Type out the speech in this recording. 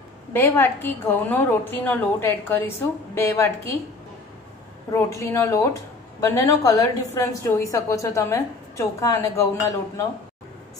2 વાટકી ઘઉંનો રોટલીનો લોટ એડ કરીશું. 2 વાટકી રોટલીનો લોટ. બંનેનો કલર ડિફરન્સ જોઈ શકો છો તમે, ચોખા અને ઘઉંના લોટનો.